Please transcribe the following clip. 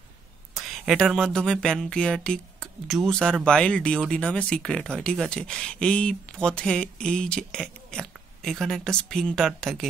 এটার মাধ্যমে pancreatic juice আর বাইল ডিওডিনামে secret হয়, ঠিক আছে। এই পথে এই যে এখানে একটা স্ফিংটার থাকে।